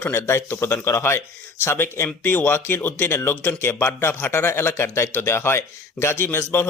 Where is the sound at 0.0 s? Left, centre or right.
Left.